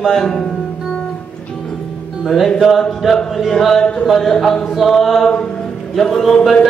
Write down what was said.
Mereka tidak melihat kepada Ansar yang mengorbankan.